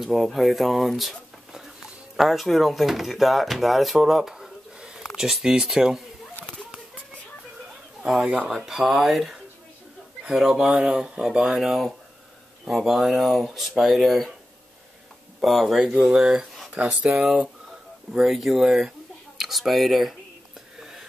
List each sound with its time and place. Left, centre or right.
0.0 s speech: centre
8.1 s speech: centre
15.4 s speech: centre
15.8 s speech: centre
16.8 s speech: right
17.1 s speech: centre